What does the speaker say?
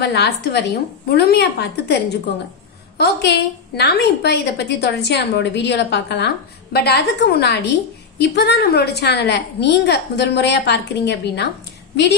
Last வரையும் முழுமையா பார்த்து தெரிஞ்சுக்கோங்க. ஓகே, நாம இப்ப இதை பத்தி தொடர்ச்சியா நம்மளோட வீடியோல பார்க்கலாம். பட் அதுக்கு முன்னாடி இப்பதான் நம்மளோட சேனலை நீங்க முதல் முறையா பார்க்கறீங்க அப்படின்னா வீடியோ